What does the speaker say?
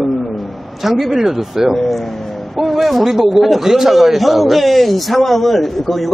장비 빌려줬어요. 네. 왜 우리 보고 2차 가했다 그래? 현재 이 상황을 그.